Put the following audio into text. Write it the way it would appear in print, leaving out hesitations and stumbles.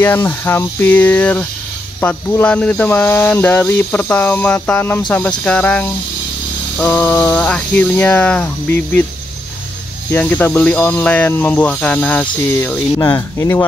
Hampir 4 bulan ini teman, dari pertama tanam sampai sekarang, akhirnya bibit yang kita beli online membuahkan hasil. Nah, ini.